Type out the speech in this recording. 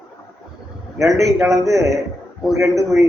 ரெண்டையும் கலந்து ஒரு 2 மணி.